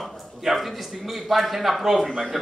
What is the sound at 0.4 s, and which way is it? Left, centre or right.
A man's voice, centre.